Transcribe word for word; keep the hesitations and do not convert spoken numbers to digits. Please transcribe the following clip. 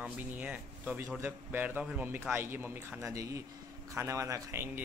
काम भी नहीं है, तो अभी थोड़ी देर बैठता हूँ, फिर मम्मी खाएगी, मम्मी खाना देगी, खाना वाना खाएंगे।